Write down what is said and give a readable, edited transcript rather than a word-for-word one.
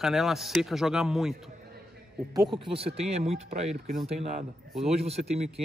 Canela seca joga muito. O pouco que você tem é muito pra ele, porque ele não tem nada. Hoje você tem 1.500.